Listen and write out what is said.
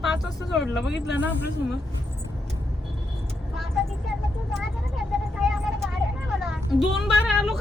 5 वाजता सोडलं, बघितलं ना आपल्या समोर. दोन बार आलो.